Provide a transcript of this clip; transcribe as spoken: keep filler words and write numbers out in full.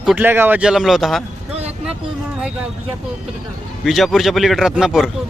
कुठल्या गावात जन्मला होता हा? तो रत्नापूर म्हणून आहे गाव, विजापूर पलीकडे. विजापूरच्या पलीकडे रत्नापूर.